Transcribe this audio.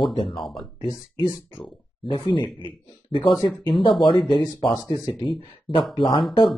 Than normal. This is true, definitely, because if in the body there is spasticity, the plantar